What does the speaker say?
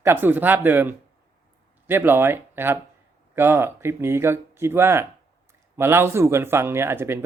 กลับสู่สภาพเดิม เรียบร้อยนะครับ ก็คลิปนี้ก็คิดว่า มาเล่าสู่กันฟังเนี่ยอาจจะเป็น